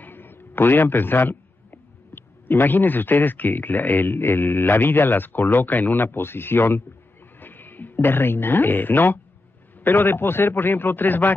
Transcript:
Pudieran pensar, imagínense ustedes que la vida las coloca en una posición ¿De reina? No, pero de poseer, por ejemplo, tres vacas.